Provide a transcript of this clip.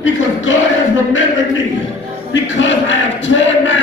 Because God has remembered me. Because I have torn my